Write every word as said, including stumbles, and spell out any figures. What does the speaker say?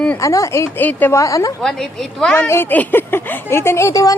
Ano? eight eight one? Ano? one eight eight one. one eight eight. eighteen eighty-one.